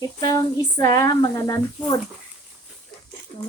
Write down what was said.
Itong isa, mga non-food.